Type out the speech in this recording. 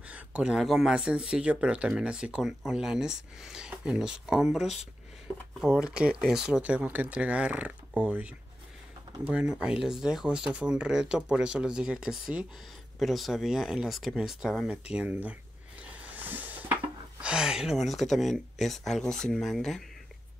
Con algo más sencillo, pero también así con holanes en los hombros, porque eso lo tengo que entregar hoy. Bueno, ahí les dejo. Este fue un reto, por eso les dije que sí, pero sabía en las que me estaba metiendo. Ay, lo bueno es que también es algo sin manga.